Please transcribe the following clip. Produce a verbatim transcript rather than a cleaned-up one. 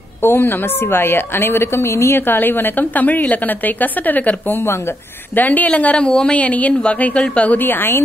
ஓம் நம சிவாய. அனைவருக்கும் இனிய காலை வணக்கம். தமிழ் இலக்கணத்தை கசடற கற்போம் வாங்க. தண்டி அலங்காரம் உவமை அணியின் வகைகள் பகுதி ஐந்து.